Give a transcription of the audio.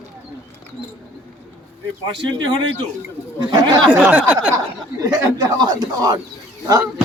এই পার্সিয়ালিটি হয় নাই তো?